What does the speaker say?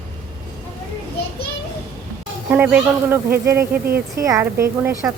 এখানে বেগুনগুলো ভেজে রেখে দিয়েছি। আর বেগুনের সাথে